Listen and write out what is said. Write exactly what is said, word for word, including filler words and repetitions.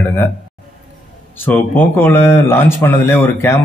பண்ணிடுங்க. So போக்கோவில் launch பண்ணதுலேயே ஒரு camera.